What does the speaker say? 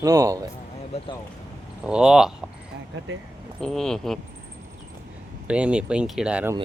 નો હવે. બતાવો. ઓહ. કાંઈ ઘટે? હમ હમ. પ્રેમી પંખીડા રમે.